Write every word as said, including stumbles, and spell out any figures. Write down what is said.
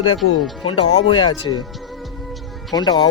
দেখো, ফোনটা অফ হয়ে আছে, ফোনটা অফ।